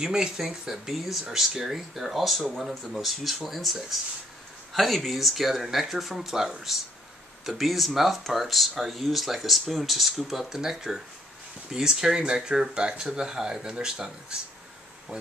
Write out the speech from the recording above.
You may think that bees are scary. They're also one of the most useful insects. Honeybees gather nectar from flowers. The bees' mouthparts are used like a spoon to scoop up the nectar. Bees carry nectar back to the hive in their stomachs. When